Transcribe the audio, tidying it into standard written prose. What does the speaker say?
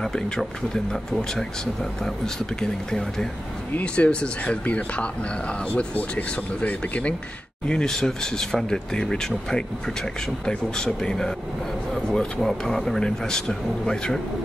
Being dropped within that vortex, so that was the beginning of the idea. UniServices have been a partner with Vortex from the very beginning. UniServices funded the original patent protection. They've also been a worthwhile partner and investor all the way through.